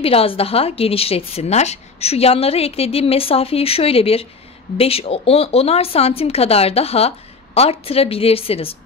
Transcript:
Biraz daha genişletsinler. Şu yanlara eklediğim mesafeyi şöyle bir 5-10'ar santim kadar daha arttırabilirsiniz.